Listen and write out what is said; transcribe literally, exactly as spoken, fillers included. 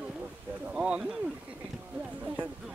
Oh,